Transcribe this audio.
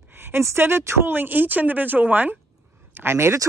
Instead of tooling each individual one, I made a tool.